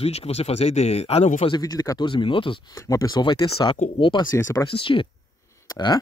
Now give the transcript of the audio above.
Vídeos que você fazer aí de... Ah, não, vou fazer vídeo de 14 minutos, uma pessoa vai ter saco ou paciência para assistir. É?